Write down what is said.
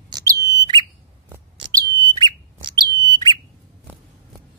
(no speech)